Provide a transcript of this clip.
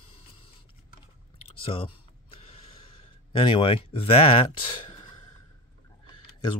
So anyway, that is